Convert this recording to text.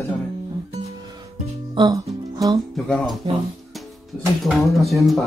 下面。嗯，好。有刚好。只是说要先把。